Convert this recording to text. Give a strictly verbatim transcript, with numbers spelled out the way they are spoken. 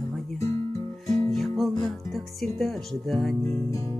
Маня. Я полна так всегда ожиданий.